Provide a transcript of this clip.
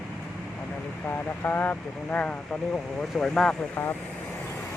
หอนาฬิกานะครับอยู่ข้างหน้า ตอนนี้โอ้โหสวยมากเลยครับ